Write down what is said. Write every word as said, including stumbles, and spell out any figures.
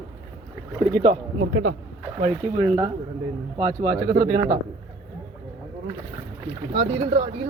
പിടിക്കട്ടോ, മുറിക്കട്ടോ, വഴിക്ക് വീഴണ്ട. വാച്ച് വാച്ചൊക്കെ ശ്രദ്ധിക്കണം കേട്ടോ. അടിയിലുണ്ട്, അടിയിൽ.